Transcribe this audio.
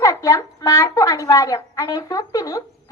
సత్యం, మార్పు అనివార్యం అనే సూక్తిని.